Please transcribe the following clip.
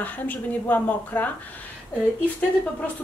Żeby nie była mokra. I wtedy po prostu